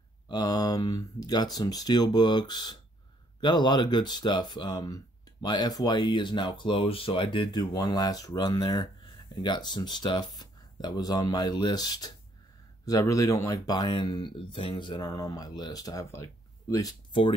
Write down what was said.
Got some steel books. Got a lot of good stuff. My FYE is now closed, so I did do one last run there and got some stuff that was on my list, because I really don't like buying things that aren't on my list. I have like at least 40